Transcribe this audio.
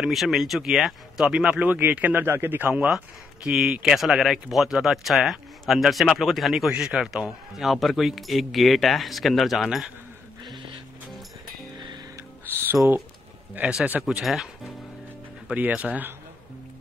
Permission मिल चुकी है। तो अभी मैं आप लोगों को गेट के अंदर जाके दिखाऊंगा कि कैसा लग रहा है, बहुत ज़्यादा अच्छा है। अंदर से मैं आप लोगों को दिखाने की कोशिश करता हूँ। यहाँ पर कोई एक गेट है, इसके अंदर जाना है। सो ऐसा ऐसा कुछ है, पर ये ऐसा है।